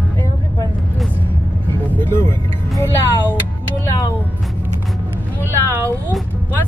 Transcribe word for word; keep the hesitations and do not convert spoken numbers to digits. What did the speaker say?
Ngibambele wena. Mulao, Mulao, Mulao. What?